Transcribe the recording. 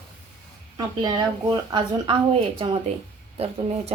आपल्याला गूळ अजून हवं याच्यामध्ये, तर तुम्ही याच्या.